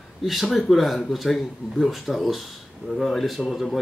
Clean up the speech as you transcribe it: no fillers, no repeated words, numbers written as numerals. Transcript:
यी सबै कुराहरूको चाहिँ व्यवस्था होस्। र अहिलेसम्म चाहिँ।